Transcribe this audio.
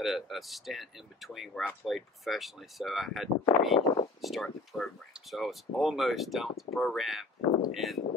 A stint in between where I played professionally, so I had to restart the program. So I was almost done with the program, and